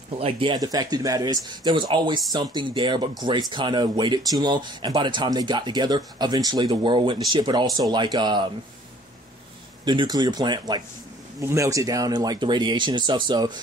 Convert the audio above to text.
Like, yeah, the fact of the matter is, there was always something there, but Grace kind of waited too long, and by the time they got together, eventually the world went to shit, but also, like, the nuclear plant, like, melted down and, like, the radiation and stuff, so